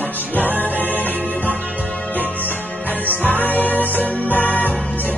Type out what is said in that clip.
Much love anymore. It's as high as a mountain.